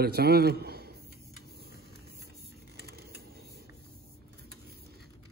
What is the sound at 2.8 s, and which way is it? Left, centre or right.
Vehicle, right.